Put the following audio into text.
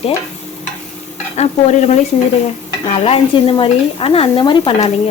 பொரியல் மாதிரி செஞ்சுடுங்க. நல்லா இருந்துச்சு இந்த மாதிரி. ஆனால் அந்த மாதிரி பண்ணாதீங்க.